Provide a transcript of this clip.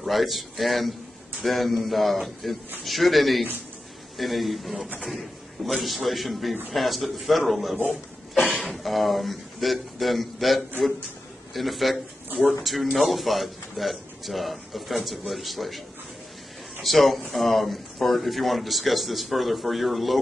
Rights, and then should any legislation be passed at the federal level, then that would in effect work to nullify that offensive legislation. So, if you want to discuss this further for your local.